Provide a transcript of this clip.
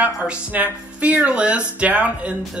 Our snack Fearless down in the